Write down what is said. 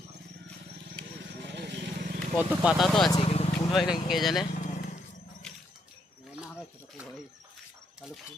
পদ্ম পাতা তো আছে, কিন্তু ফুল হয় নাকি কে জানে। না হয় ছোট ফুল হয়। তাহলে ফুল।